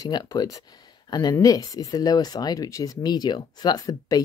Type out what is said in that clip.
Upwards. And then this is the lower side, which is medial. So that's the base.